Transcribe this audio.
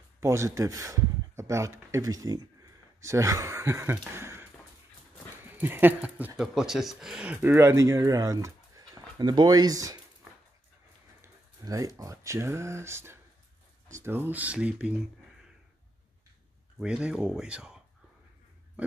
Positive about everything. So yeah, they're all just running around. And the boys, they are just still sleeping where they always are.